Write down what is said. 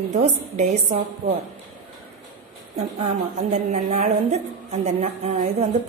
Those days of war. ஆமாம், அந்த நாள் வந்து அந்த இது வந்து.